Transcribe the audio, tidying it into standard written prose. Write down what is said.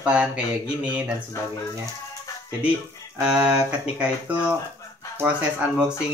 Depan kayak gini dan sebagainya. Jadi ketika itu proses unboxing.